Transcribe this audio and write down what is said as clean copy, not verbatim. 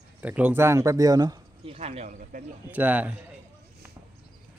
แต่โครงสร้างแป๊บเดียวเนาะ ที่ข้างเดียวเลยก็แป๊บเดียว ใช่